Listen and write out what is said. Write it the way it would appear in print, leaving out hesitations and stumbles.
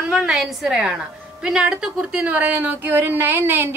1190 ആണ്. പിന്നെ അടുത്ത കുർത്തി എന്ന് പറയുന്നത് നോക്കി ഒരു 990.